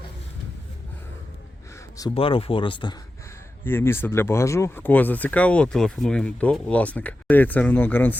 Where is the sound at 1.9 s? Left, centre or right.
Centre.